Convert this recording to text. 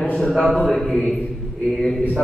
El dato de que está.